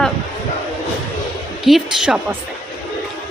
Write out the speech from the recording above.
Gift shop আছে।